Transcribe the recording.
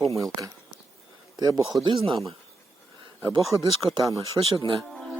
Помилка. Ти або ходи з нами, або ходи з котами. Щось одне.